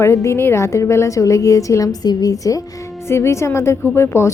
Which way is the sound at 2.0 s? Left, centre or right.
Left.